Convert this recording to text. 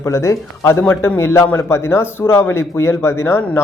உள்ளது. அது மட்டும் இல்லாமல் பார்த்தீங்கன்னா சூறாவளி புயல் பார்த்தீங்கன்னா.